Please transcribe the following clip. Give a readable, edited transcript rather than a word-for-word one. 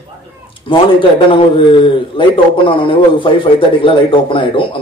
Morning கரெக்டாக நாங்கள் ஒரு லைட் ஓப்பன் ஆனோடனே ஒரு 5, 5:30க்கெல்லாம் லைட் ஓப்பன் ஆகிடும்.